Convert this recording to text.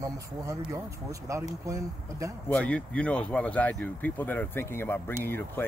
Almost 400 yards for us without even playing a down. Well, you know as well as I do, people that are thinking about bringing you to play.